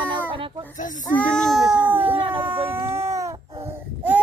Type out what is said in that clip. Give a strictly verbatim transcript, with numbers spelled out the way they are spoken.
Ana- anakuwa Sasa si mimi nimeshinda. Unaona huyu boy lini?